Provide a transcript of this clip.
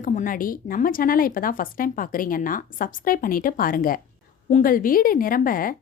முன்னாடி நம்ம சேனலை இப்போ தான் ஃபஸ்ட் டைம் பார்க்குறீங்கன்னா சப்ஸ்கிரைப் பண்ணிட்டு பாருங்கள். உங்கள் வீடு நிரம்ப.